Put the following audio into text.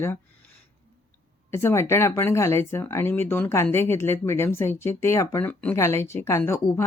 याचं वाटण आपण घालायचं आणि मी 2 कांदे घेतलेत मीडियम साईजचे, ते आपण घालायचे. कांदा उभा.